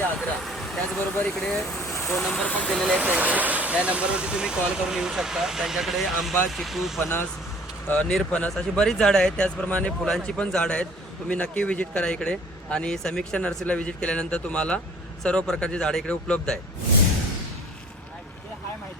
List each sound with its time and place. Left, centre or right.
0.2 s speech: centre
1.7 s vehicle: left
2.4 s speech: centre
2.6 s speech: centre
3.0 s speech: centre
7.9 s speech: centre
10.0 s speech: centre